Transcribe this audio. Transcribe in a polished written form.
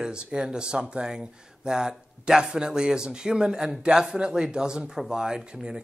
Into something that definitely isn't human and definitely doesn't provide communication.